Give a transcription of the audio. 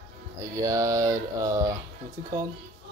I got, what's it called?